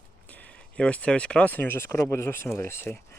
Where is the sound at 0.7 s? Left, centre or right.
Centre.